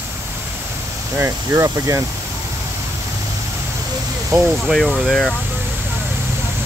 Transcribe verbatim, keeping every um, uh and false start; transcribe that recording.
All right, you're up again. Hole's way over there.